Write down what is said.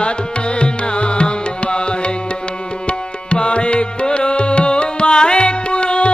Satnam Waheguru Waheguru Waheguru.